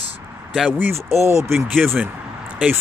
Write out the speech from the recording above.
That we've all been given a